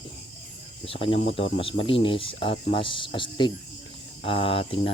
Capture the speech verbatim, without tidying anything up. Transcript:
Sa kanyang motor, mas malinis at mas astig uh, tingnan.